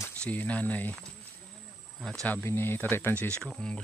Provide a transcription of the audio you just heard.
Si nanay. At sabi ni Tatay Francisco kung